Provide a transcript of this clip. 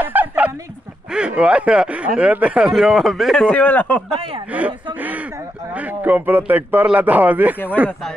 Vaya, este salió más vivo. Vaya, no son mixtas. Con protector la estaba haciendo. Qué bueno está.